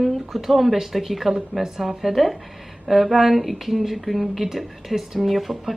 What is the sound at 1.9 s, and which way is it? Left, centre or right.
Speech, centre.